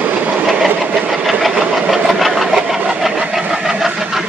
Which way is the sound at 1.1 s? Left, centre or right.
Centre.